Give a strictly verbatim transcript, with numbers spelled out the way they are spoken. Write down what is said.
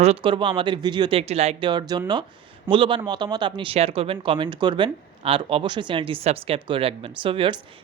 অনুরোধ করব আমাদের ভিডিওতে একটি লাইক দেওয়ার জন্য। মূল্যবান মতামত আপনি শেয়ার করবেন, কমেন্ট করবেন, আর অবশ্যই চ্যানেলটি সাবস্ক্রাইব করে রাখবেন। So viewers.